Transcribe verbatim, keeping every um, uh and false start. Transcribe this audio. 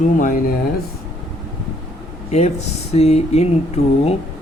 Minus F C into.